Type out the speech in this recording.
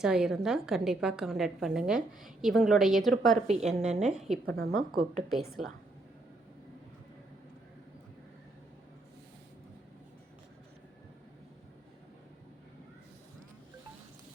இருந்தால் கண்டிப்பாக காண்டாக்ட் பண்ணுங்கள். இவங்களோட எதிர்பார்ப்பு என்னன்னு இப்போ நம்ம கூப்பிட்டு பேசலாம்.